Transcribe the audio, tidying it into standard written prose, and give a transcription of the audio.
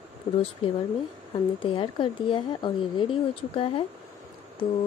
रोज़ flavour में हमने तैयार कर दिया है और ये रेडी हो चुका है। तो।